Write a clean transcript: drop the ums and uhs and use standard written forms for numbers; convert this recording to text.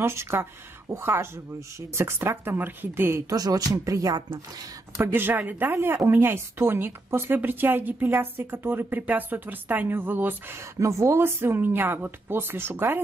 Немножечко ухаживающий, с экстрактом орхидеи. Тоже очень приятно. Побежали далее. У меня есть тоник после бритья и депиляции, который препятствует врастанию волос. Но волосы у меня вот после шугаринга.